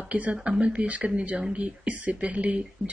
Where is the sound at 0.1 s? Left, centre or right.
Right.